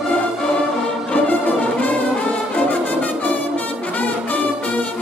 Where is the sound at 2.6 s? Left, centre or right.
Left.